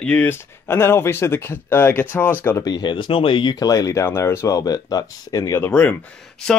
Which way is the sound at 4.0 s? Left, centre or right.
Left.